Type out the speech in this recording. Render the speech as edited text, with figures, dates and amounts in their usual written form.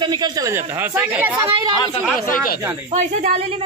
निकल चला जाता है। हाँ, सही कहा। हाँ, सही कहा। पैसे डाले।